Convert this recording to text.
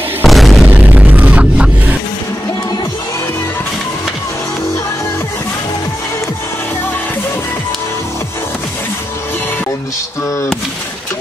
Understand.